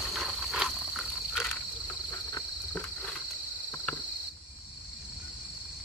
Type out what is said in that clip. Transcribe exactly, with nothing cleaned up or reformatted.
(no speech)